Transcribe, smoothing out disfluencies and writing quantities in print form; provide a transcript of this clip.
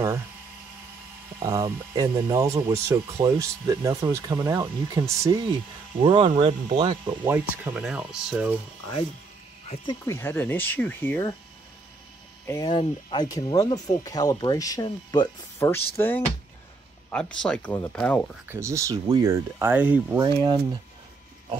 And the nozzle was so close that nothing was coming out. And you can see we're on red and black, but white's coming out. So I think we had an issue here, and I can run the full calibration, but first thing, I'm cycling the power because this is weird. I ran a